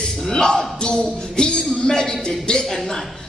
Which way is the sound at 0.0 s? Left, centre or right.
Centre.